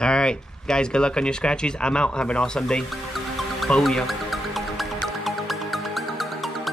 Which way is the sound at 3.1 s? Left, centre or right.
Centre.